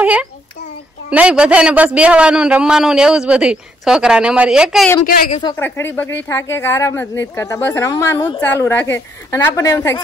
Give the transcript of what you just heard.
હે નહીં, બધાને બસ બેહવાનું ને રમવાનું ને એવું જ બધું. છોકરાને અમારે એકેય એમ કહેવાય કે છોકરા ખડી બગડી થાકે કે આરામ જ નથી કરતા, બસ રમવાનું જ ચાલુ રાખે. અને આપણને એમ થાય.